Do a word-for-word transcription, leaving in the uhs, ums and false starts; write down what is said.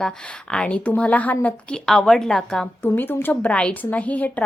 आणि तुम्हाला हा नक्की आवडला का? तुम्ही तुमच्या ब्राईड्सनाही हे ट्राय.